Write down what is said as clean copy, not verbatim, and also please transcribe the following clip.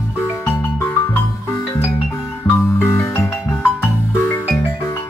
(no speech)